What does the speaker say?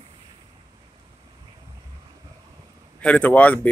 Headed towards